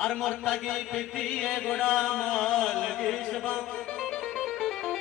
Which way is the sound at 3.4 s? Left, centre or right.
Centre.